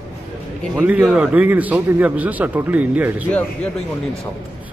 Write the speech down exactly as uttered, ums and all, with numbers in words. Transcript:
In Only you are doing in South India business or totally India it is? We are, we are doing only in South.